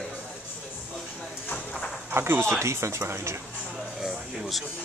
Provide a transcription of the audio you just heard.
How good was the defense behind you? It was.